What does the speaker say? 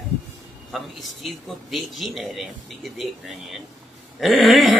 हम इस चीज को देख ही नहीं रहे हैं, हम तो ये देख रहे हैं।